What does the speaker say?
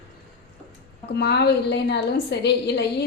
மாவு இல்லைனாலும் சரி, இல்லை.